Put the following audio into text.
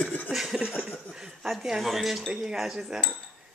A Dijan se nešto ќе каже за.